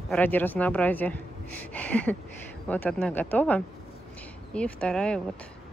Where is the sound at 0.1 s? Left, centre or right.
Centre.